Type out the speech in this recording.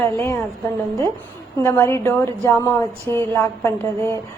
என் husband வந்து இந்த மாதிரி டோர் ஜாமான் வச்சு லாக் பண்ணுறது.